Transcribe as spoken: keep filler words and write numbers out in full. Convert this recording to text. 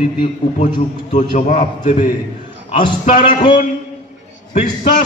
উপযুক্ত জবাব দেবে। আস্থা রাখুন, বিশ্বাস।